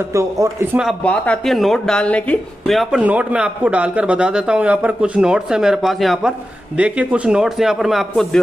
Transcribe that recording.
सकते हो। और इसमें अब बात आती है नोट डालने की, तो यहाँ पर नोट मैं आपको डालकर बता देता हूँ। यहाँ पर कुछ नोट्स है मेरे पास, यहाँ पर देखिए कुछ नोट्स यहाँ पर मैं आपको